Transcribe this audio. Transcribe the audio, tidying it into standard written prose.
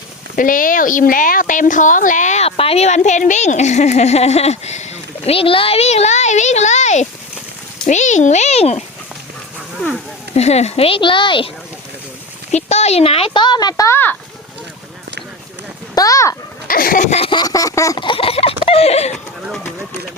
เร็วอิ่มแล้วเต็มท้องแล้ว ไปพี่วันเพ็ญวิ่ง วิ่งเลยวิ่งเลยวิ่งเลย วิ่งวิ่ง วิ่งเลย พี่โต้อยู่ไหนโต้มาโต้ โต้